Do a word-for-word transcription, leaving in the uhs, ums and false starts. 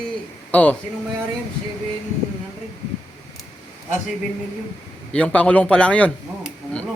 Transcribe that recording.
Oh, Sinong may-ari yun? seven hundred? Ah, seven million. Yung Pangulong pa lang yun. No, Pangulong.